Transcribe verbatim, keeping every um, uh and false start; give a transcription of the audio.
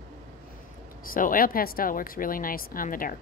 So oil pastel works really nice on the dark.